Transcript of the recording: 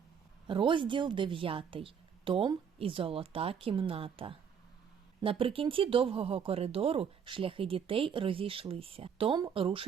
Розділ 9. Том і золота кімната. Наприкінці довгого коридору шляхи дітей розійшлися. Том рушив.